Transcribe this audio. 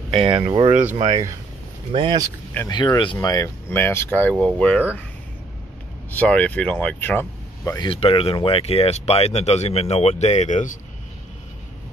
And where is my mask? And here is my mask I will wear. Sorry if you don't like Trump, but he's better than wacky ass Biden that doesn't even know what day it is.